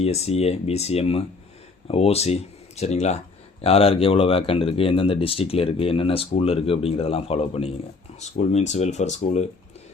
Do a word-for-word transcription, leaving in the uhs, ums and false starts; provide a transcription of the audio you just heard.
S C A, B C M, O C, சரிங்களா? யார் யாருக்கு எவ்வளோ வேக்கண்ட் இருக்குது, எந்தெந்த டிஸ்ட்ரிக்டில் இருக்குது, என்னென்ன ஸ்கூலில் இருக்குது அப்படிங்கிறதெல்லாம் ஃபாலோ பண்ணிக்கோங்க. School means welfare school.